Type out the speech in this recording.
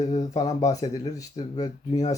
falan bahsedilir. İşte ve dünya